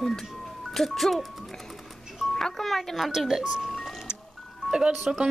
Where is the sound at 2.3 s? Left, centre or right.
Centre.